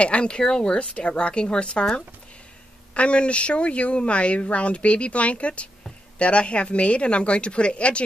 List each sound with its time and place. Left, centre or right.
0.0 s speech: left
0.7 s speech: left
2.9 s speech: left